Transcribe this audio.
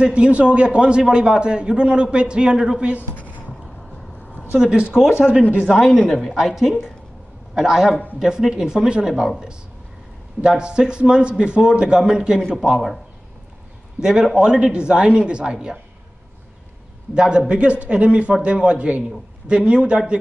300 हो गया, कौन सी बड़ी बात है? You don't want to pay 300 rupees. So the discourse has been designed in a way, I think, and I have definite information about this, that 6 months before the government came into power, they were already designing this idea that the biggest enemy for them was JNU. They knew that they